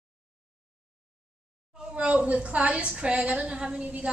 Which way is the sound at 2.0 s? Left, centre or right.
Right.